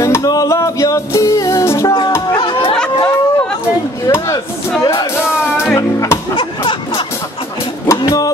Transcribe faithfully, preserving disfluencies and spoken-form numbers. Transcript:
And all of your tears dry. Yes, yes. When all